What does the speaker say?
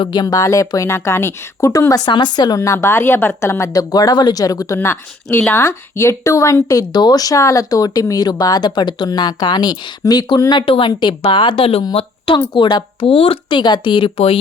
ఆరోగ్యం బాగాలేకపోయినా కానీ, కుటుంబ సమస్యలున్నా, భార్యాభర్తల మధ్య గొడవలు జరుగుతున్నా, ఇలా ఎటువంటి దోషాలతోటి మీరు బాధపడుతున్నా కానీ మీకున్నటువంటి బాధలు మొత్తం కూడా పూర్తిగా తీరిపోయి.